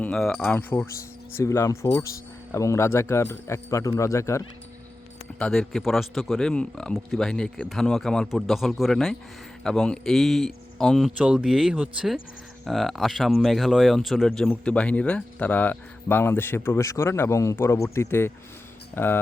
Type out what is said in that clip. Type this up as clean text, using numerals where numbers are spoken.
Arm force, civil arm force এবং রাজাকার, এক প্লাটুন রাজাকার, তাদেরকে পরাস্ত করে মুক্তিবাহিনী ধানুয়া কামালপুর দখল করে নেয়। এবং এই অঞ্চল দিয়েই হচ্ছে আসাম মেঘালয় অঞ্চলের যে মুক্তিবাহিনীরা তারা বাংলাদেশে প্রবেশ করেন এবং পরবর্তীতে।